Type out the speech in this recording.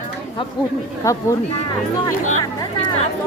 ข้าวปุ้นข้าวปุ้น